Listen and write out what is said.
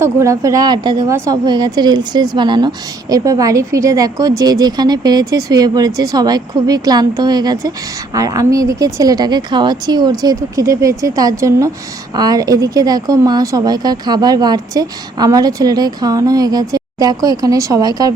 ঘোরাফেরা, আড্ডা দেওয়া সব হয়ে গেছে, রিলস টিলস বানানো। এরপর বাড়ি ফিরে দেখো যে যেখানে পেরেছে শুয়ে পড়েছে, সবাই খুবই ক্লান্ত হয়ে গেছে। আর আমি এদিকে ছেলেটাকে খাওয়াচ্ছি, ওর যেহেতু খিদে পেয়েছে তার জন্য। আর এদিকে দেখো মা সবাইকার খাবার বাড়ছে, আমারও ছেলেটাকে খাওয়ানো হয়ে গেছে। দেখো এখানে সবাইকার।